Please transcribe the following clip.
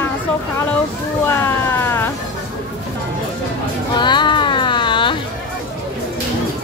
So colorful 啊！哇！